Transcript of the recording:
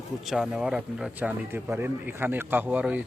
চা নেওয়ার আপনারা চা নিতে পারেন। এখানে কাহওয়া রয়েছে।